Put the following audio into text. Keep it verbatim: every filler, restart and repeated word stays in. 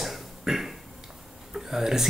Uh,